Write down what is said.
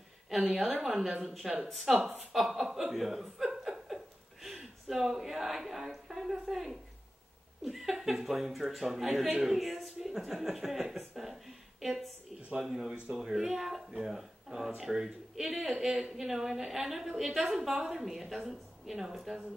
And the other one doesn't shut itself off. Yeah. So, yeah, I kind of think. He's playing tricks on you here too. I think he is doing tricks, but it's... Just letting you know he's still here. Yeah. Yeah. Oh, that's great. It is, you know, and it doesn't bother me. It doesn't, you know, it doesn't.